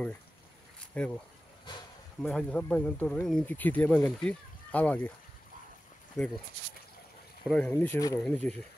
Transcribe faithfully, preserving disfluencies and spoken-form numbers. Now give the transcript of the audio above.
देखो, मैं हाजी साहब बैंगन तोड़ रहे हैं, इनकी खेती है बैंगन की। अब आगे देखो, पूरा नीचे से नीचे से।